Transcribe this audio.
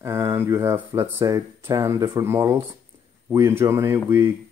And you have, let's say, 10 different models. We in Germany, we